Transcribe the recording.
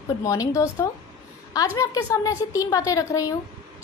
Good morning दोस्तों, आज मैं आपके सामने ऐसी तीन बातें रख रही हूँ।